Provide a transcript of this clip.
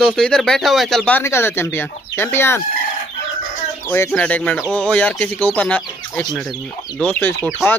दोस्तों इधर बैठा हुआ है, चल बाहर निकल जा चैंपियन, चैंपियन। ओ एक मिनट, एक मिनट, ओ यार किसी के ऊपर ना, एक मिनट, एक मिनट दोस्तों इसको उठा।